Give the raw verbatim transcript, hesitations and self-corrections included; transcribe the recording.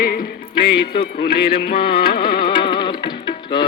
নেই তো খুনের মাপ।